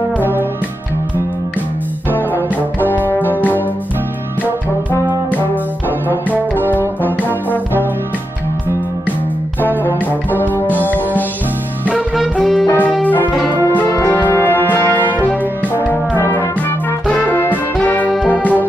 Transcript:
(no speech)